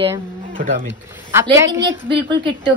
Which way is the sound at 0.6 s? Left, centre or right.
Right.